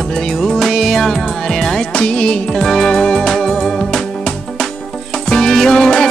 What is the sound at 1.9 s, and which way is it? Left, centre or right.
Music, centre.